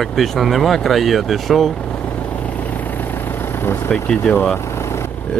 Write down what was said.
Практично нема, краї одійшов. Ось такі діла.